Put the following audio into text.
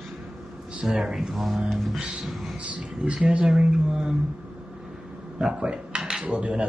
So they're range 1. So let's see. These guys are range 1. Not quite. So we'll do another.